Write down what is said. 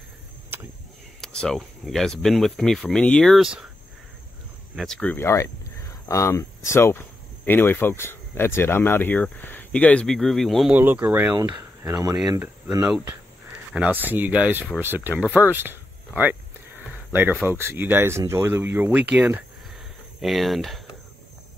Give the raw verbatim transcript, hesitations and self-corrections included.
So, you guys have been with me for many years. That's groovy. All right. Um, so, anyway, folks, that's it. I'm out of here. You guys be groovy. One more look around, and I'm gonna end the note. And I'll see you guys for September first. All right. Later, folks. You guys enjoy the, your weekend. And